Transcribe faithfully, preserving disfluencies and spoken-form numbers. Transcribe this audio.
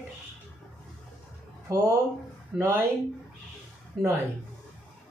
Four nine nine.